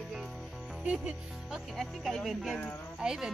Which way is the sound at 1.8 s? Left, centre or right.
Centre.